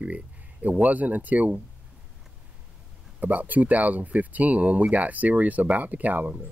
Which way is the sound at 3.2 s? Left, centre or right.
Right.